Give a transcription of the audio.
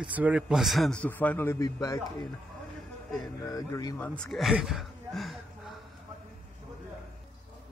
It's very pleasant to finally be back in green landscape.